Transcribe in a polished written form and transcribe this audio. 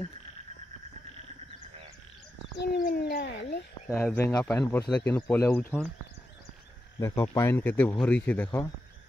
ବେଙ୍ଗା ପାଏନ୍ ବର୍ଷଲେ କେନୁ ପଲେଇ ଆଉଛନ୍। ଦେଖ, ପାଏନ୍ କେତେ ଭରିଛେ ଦେଖ।